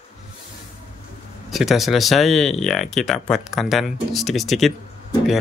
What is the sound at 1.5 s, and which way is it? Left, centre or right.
Speech, centre.